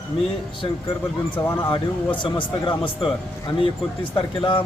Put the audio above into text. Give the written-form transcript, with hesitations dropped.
मी शंकर बलभीम चव्हाण आढीव व समस्त ग्रामस्थ आम्ही 29 तारखेला.